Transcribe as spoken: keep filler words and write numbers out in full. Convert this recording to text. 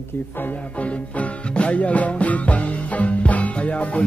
Fire Bolinki, fire round the town, fire.